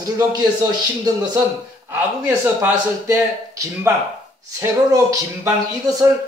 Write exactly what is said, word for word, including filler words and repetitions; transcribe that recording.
구두로끼에서 힘든 것은 아궁에서 봤을 때 긴방, 세로로 긴방 이것을.